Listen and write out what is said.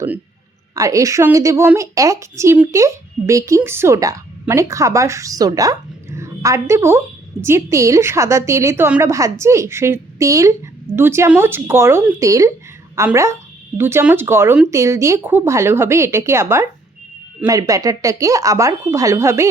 আর এর সঙ্গে দেবো আমি 1 চিমটে বেকিং সোডা, মানে খাবার সোডা। আর দেবো যে তেল, সাদা তেলে তো আমরা ভাজছি, সেই তেল 2 চামচ গরম তেল। আমরা 2 চামচ গরম তেল দিয়ে খুব ভালোভাবে এটাকে আবার ব্যাটারটাকে আবার খুব ভালোভাবে।